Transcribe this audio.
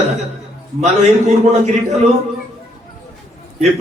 మనం ఏం కోరుకున్న కిరీటాలు?